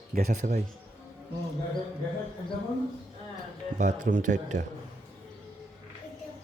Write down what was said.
Gas আছে ভাই? Bathroom চারটা।